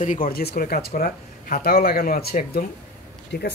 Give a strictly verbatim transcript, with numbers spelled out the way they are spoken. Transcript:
Gorgeous করে কাজ করা, হাতাও লাগানো আছে একদম, ঠিক আছে।